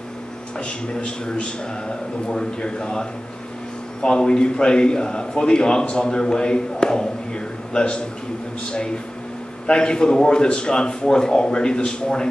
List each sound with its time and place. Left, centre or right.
0.6 s a man's voice: left